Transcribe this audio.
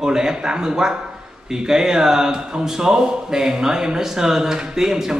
OLS 80W. Thì cái thông số đèn em nói sơ thôi, tí em sẽ.